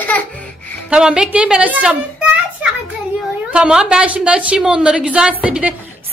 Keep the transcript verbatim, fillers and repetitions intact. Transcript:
Tamam, bekleyin, ben açacağım. Daha şartılıyorum. Tamam, ben şimdi açayım onları. Güzelse bir de.